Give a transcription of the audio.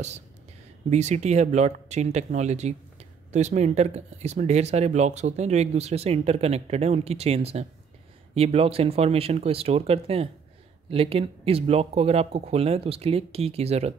BCT है blockchain technology. तो इसमें ढेर सारे ब्लॉक्स होते हैं जो एक दूसरे से इंटरकनेक्टेड हैं, उनकी चेन्स हैं। ये ब्लॉक्स इन्फॉर्मेशन को स्टोर करते हैं, लेकिन इस ब्लॉक को अगर आपको खोलना है तो उसके लिए की की ज़रूरत।